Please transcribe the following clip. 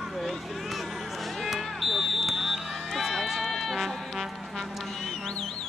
Put some ice on it for a second.